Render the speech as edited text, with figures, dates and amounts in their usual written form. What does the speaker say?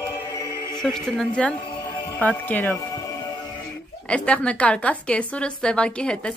Սուրբ Ծննդյան պատկերով։ Այստեղ նկար կա, սկեսուրը Սևակի հետ է։